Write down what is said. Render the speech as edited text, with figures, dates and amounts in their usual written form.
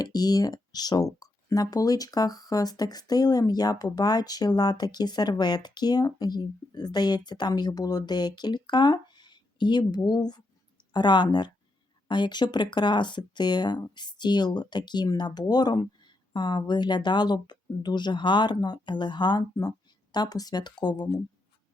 І шовк. На поличках з текстилем я побачила такі серветки, здається, там їх було декілька, і був ранер. А якщо прикрасити стіл таким набором, виглядало б дуже гарно, елегантно та по-святковому.